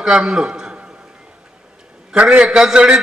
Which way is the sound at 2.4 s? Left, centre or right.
Centre.